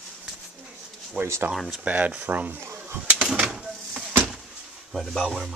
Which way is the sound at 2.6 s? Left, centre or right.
Right.